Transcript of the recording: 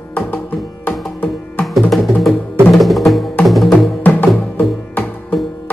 (no speech)